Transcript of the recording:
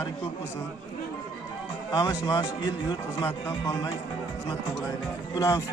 Ko'p bo'lsin. Hamisha mana shu el yurt xizmatidan qolmay xizmatda bo'laylik. Bular.